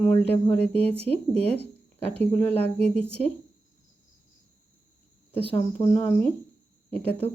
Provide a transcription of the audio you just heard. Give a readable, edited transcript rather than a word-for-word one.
মোল্ডে ভরে দিয়েছি, দিয়ে কাঠিগুলো লাগিয়ে দিচ্ছি। তো সম্পূর্ণ আমি এটা তো।